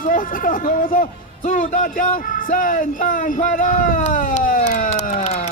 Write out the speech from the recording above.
说，圣诞广播说，祝大家圣诞快乐！